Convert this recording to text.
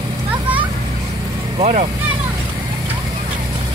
بابا. برو.